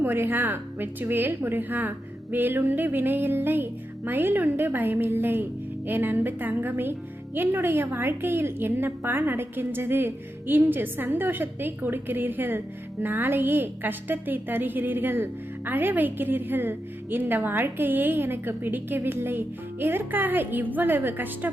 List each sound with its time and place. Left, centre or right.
0.0 s a woman's voice: right